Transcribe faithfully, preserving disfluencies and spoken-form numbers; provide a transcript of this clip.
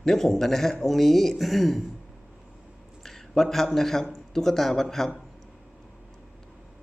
เนื้อผงกันนะฮะ องค์นี้ วัดพับนะครับ ตุ๊กตาวัดพับ